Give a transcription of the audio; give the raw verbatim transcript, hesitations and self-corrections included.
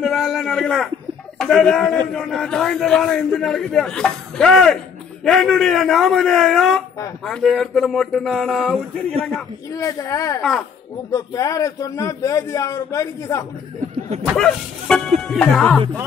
இந்த வேலை நடக்கல. இந்த வேலை சொன்னா தான் இந்த வேலை இந்த நடக்குது. ஏய், என்னுடைய நாமதேயம் அந்த இடத்துல மட்டும் நானா உச்சரிக்கிறாங்க. இல்லங்க, உங்க பேரை சொன்னா பேதி ஆகிற மாதிரி இருக்குதா?